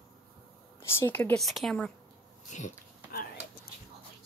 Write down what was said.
The Seeker gets the camera. Alright.